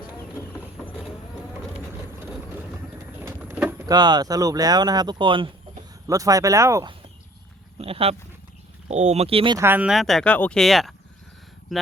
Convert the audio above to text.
ก็สรุปแล้วนะครับทุกคน รถไฟไปแล้ว นะครับ โอ้เมื่อกี้ไม่ทันนะ แต่ก็โอเคอะนะ